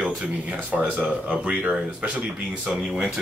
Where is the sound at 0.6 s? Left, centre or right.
Right.